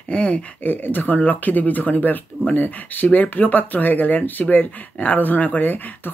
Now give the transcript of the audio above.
হ্যাঁ, যখন লক্ষ্মী দেবী যখন মানে শিবের প্রিয়পাত্র হয়ে গেলেন, শিবের আরাধনা করে, তখন।